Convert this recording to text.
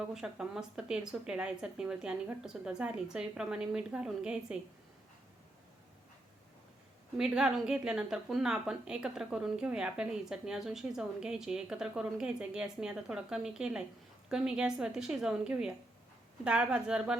बघू शकता, मस्त तेल सुटलेलं आहे चटणीवरती आणि घट्टसुद्धा झाली. चवीप्रमाणे मीठ घालून घ्यायचे. मीठ घालून घेतल्यानंतर पुन्हा आपण एकत्र करून घेऊया. आपल्याला ही चटणी अजून शिजवून घ्यायची, एकत्र करून घ्यायचं. गॅस मी आता थोडा कमी केला आहे, कमी गॅसवरती शिजवून घेऊया. डाळ भात जर